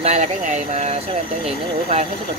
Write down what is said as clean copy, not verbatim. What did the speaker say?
Nay là cái ngày mà các em trải nghiệm những buổi khoan hết sức là.